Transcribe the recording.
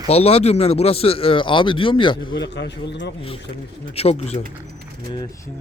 Vallahi diyorum yani burası abi diyorum ya. Şimdi böyle karışık olduğuna bakma kuşların üstüne. Çok güzel. Şimdi.